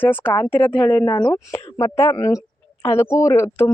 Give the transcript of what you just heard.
ಕಾಣ್ತೀರಂತ ಹೇಳಿ ನಾನು. ಮತ್ತು ಅದಕ್ಕೂ ತುಂಬ.